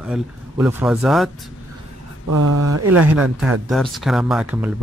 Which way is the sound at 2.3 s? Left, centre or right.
Right.